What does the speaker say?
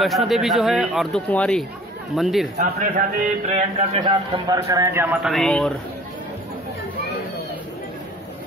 वैष्णो देवी जो है अर्धकुंवारी मंदिर, अपने साथी प्रियंका के साथ संपर्क करें। जय माता दी। और।